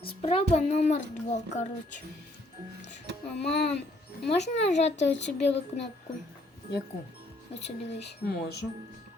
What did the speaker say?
Спроба номер 2, короче. Мама, можна нажати оцю білу кнопку? Яку? Оцю, дивись. Можу.